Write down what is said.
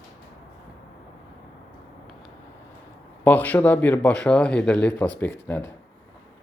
Baxışı da birbaşa Heydər Əliyev prospektinədir.